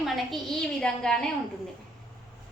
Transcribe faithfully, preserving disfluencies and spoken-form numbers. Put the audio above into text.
మనకి ఈ విధంగానే ఉంటుంది.